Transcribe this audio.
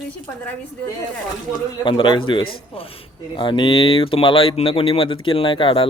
दिवशी 15-20 दिवस झाले. 15-20 दिवस. आणि तुम्हाला इथनं कोणी मदत केली नाही काढायला?